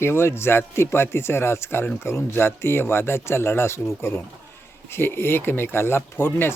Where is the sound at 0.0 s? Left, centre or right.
Left.